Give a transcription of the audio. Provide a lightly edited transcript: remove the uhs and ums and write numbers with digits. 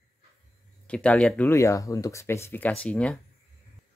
Kita lihat dulu ya untuk spesifikasinya.